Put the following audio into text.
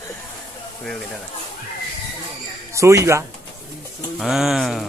ကိုရကလေးလား စိုးကြီးပါ။ အာ။